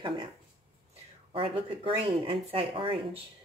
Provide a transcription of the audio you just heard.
come out. Or I'd look at green and say orange.